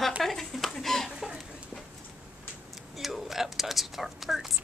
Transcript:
You have touched our hearts.